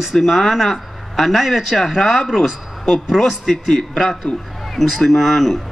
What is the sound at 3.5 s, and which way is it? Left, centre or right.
Speech, centre.